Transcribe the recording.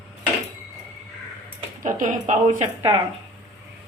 तर तुम्ही पाहू शकता.